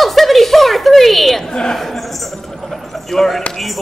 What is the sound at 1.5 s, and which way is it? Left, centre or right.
Speech, centre.